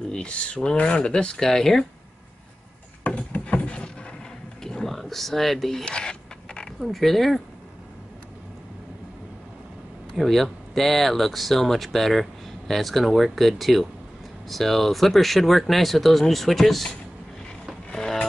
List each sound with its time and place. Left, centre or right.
0.1 s speech: left
3.1 s a sound: left
4.6 s speech: centre
5.9 s a sound: centre
6.8 s speech: centre
10.1 s speech: centre
17.9 s music: centre